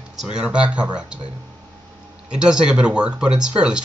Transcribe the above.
So we got our back cover activated. It does take a bit of work, but it's fairly